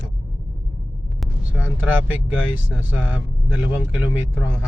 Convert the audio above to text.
So ang traffic guys, nasa 2 kilometro ang